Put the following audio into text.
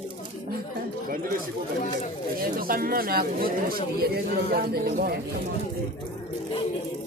Yeto kamona ko tusidi yeto.